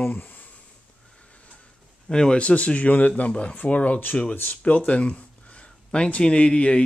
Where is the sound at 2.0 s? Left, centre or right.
Centre.